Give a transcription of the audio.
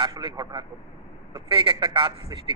আসলে ঘটনা সত্য। তো ফেক একটা কাজ সৃষ্টি।